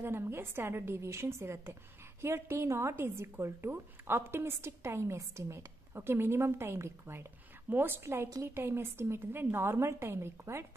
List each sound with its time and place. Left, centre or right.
0.0 s a woman's voice: right